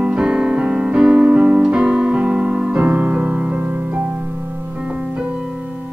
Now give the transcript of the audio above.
(no speech)